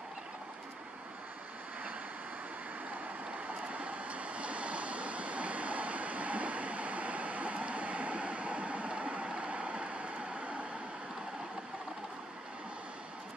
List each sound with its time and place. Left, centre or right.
3.6 s waves: right